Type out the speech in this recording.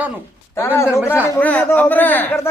તારા છોકરાની વહુને તો ઓપરેશન કરતા.